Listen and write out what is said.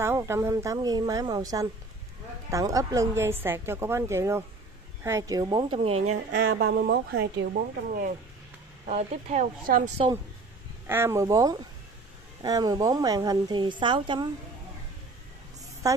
128 GB, máy màu xanh. Tặng ốp lưng dây sạc cho cô bác anh chị luôn. 2.400.000 nha. A31 2.400.000. Rồi tiếp theo Samsung A14. A14 màn hình thì 6.